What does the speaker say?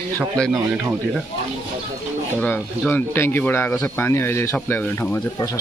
Supply नहुने ठाउँतिर, तर जुन ट्याङ्कीबाट आएको छ पानी अहिले सप्लाई हुने ठाउँमा चाहिँ प्रशस्त।